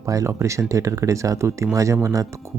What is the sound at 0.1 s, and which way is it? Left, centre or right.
Speech, right.